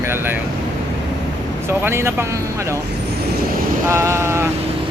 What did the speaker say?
Terminal na yun. So kanina pang ano,